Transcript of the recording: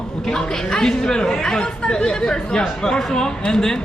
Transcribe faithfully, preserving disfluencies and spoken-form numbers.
Okay? Okay, I, This is better. I will start with the first one. Yeah, first one and then.